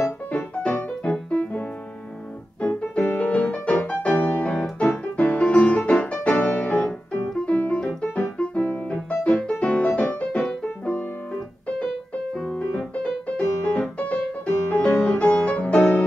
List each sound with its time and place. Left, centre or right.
0.3 s music: centre
2.6 s piano: centre
3.1 s music: left
7.5 s keyboard: left
7.8 s keyboard: centre
9.1 s music: left
12.4 s music: centre